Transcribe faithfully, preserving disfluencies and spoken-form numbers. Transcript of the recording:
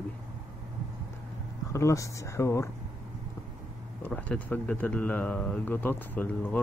خلصت سحور، رحت اتفقد القطط في الغرفة.